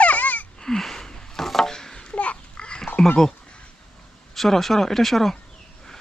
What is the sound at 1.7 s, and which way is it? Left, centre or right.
Children playing, centre.